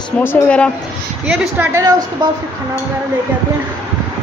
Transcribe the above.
समोसे वगैरह, ये भी स्टार्टर है। उसके बाद फिर खाना वगैरह लेके आते हैं।